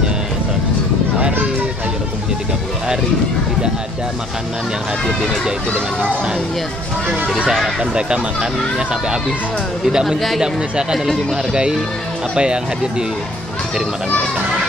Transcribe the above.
120 hari, sayuran tumbuhnya 30 hari. Tidak ada makanan yang hadir di meja itu dengan instan. Jadi saya harapkan mereka makannya sampai habis, tidak menyisakan dan lebih menghargai apa yang hadir di piring makan mereka.